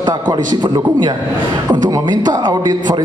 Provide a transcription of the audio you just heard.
Koalisi pendukungnya untuk meminta audit.